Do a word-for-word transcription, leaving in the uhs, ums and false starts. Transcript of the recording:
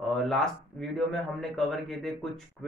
और last video में हमने कवर किए थे कुछ।